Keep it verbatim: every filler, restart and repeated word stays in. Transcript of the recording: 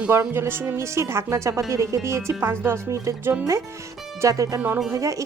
গরম জলের সঙ্গে মিশিয়ে ঢাকনা চাপা দিয়ে রেখে দিয়েছি পাঁচ দশ মিনিটের জন্যে, যাতে এটা নরম হয়ে যায়।